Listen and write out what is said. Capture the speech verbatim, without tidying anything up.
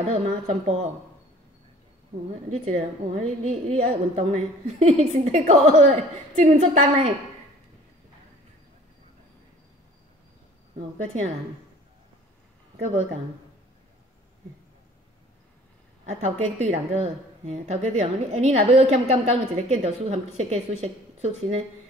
乐吗？全部哦。哦，你一个，哦，你你你爱运动呢，身体够好的，这轮足重呢。哦，阁请人，阁无仝。啊，头家对人阁好，嘿，头家对人，你欸，你若欲阁欠监工，有一个建筑师和设计师设出身的。